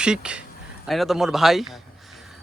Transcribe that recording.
শিখ, এটা তো মোর ভাই।